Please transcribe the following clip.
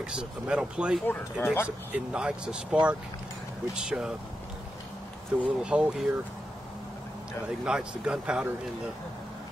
A metal plate, it ignites a spark, which through a little hole here ignites the gunpowder in the